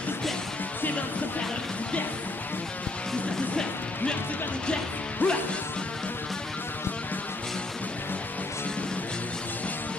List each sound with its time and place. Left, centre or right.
3.5 s music: left
5.2 s music: left